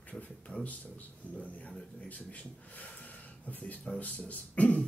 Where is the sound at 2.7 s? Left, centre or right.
Left.